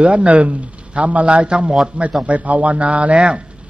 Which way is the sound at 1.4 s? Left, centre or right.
Right.